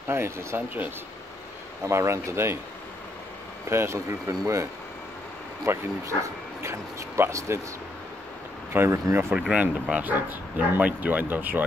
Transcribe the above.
Hi, it's Sanchez. I'm I ran today. Persol Group in work. Fucking useless cunts, bastards. Try ripping me off for a grand, the bastards. They might do, I don't so.